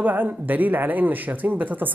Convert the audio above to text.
طبعا دليل على ان الشياطين بتتصرف.